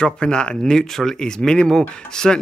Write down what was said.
Dropping out of neutral is minimal. Certainly.